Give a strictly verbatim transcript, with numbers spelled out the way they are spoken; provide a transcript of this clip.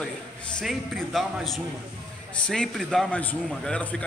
Sempre dá mais uma. Sempre dá mais uma. A galera fica